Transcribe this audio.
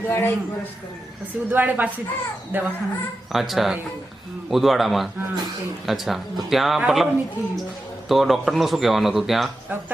પછી ઉદવાડે પાછી દવાખાનું. અચ્છા, ઉદવાડામાં. હા, તે. અચ્છા, તો ત્યાં મતલબ નહીં થયું. તો ડૉક્ટરનું શું કહેવાનું હતું ત્યાં? ડૉક્ટર.